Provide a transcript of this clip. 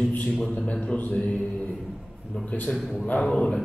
150 metros de lo que es el poblado de la